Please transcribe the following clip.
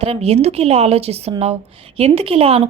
ఎందుకు ఇలా ఆలోచిస్తున్నావు? ఎందుకు ఇలా?